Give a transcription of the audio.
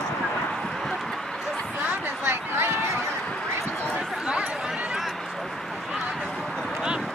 The sun is like right here.